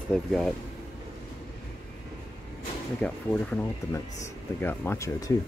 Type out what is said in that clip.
They've got 4 different Ultimates. They got Macho too.